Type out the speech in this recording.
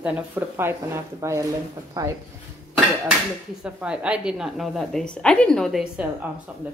Then a foot of pipe, and I have to buy a length of pipe, a little piece of pipe. I did not know that they. I didn't know they sell something.